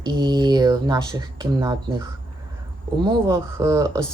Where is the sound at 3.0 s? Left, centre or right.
Centre.